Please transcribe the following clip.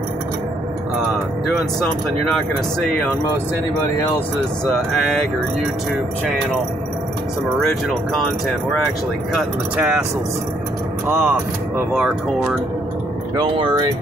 Doing something you're not going to see on most anybody else's ag or YouTube channel. Some original content. We're actually cutting the tassels off of our corn. Don't worry.